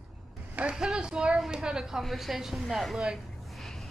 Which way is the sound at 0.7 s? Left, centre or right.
Centre.